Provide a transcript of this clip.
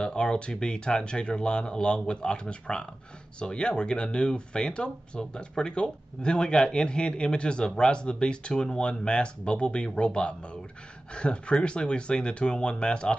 ROTB Titan Changer line along with Optimus Prime. So yeah, we're getting a new Phantom, so that's pretty cool. Then we got in-hand images of Rise of the Beast 2-in-1 Mask Bumblebee Robot Mode. Previously, we've seen the 2-in-1 Mask